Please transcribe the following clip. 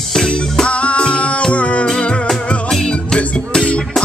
Our world. This.